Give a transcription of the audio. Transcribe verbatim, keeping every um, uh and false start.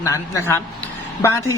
นั้นนะครับ บางที